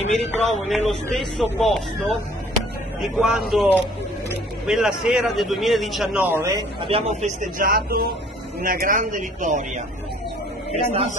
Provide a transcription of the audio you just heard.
Mi ritrovo nello stesso posto di quando quella sera del 2019 abbiamo festeggiato una grande vittoria. È stata